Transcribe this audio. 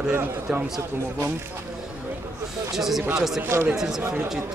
Nu puteam să promovăm. Ce să zic, pe această cale țin să felicit.